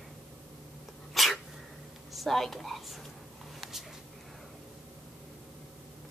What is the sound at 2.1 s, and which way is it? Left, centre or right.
Speech, centre.